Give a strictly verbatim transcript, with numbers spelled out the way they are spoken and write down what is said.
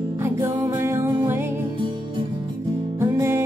I go my own way. And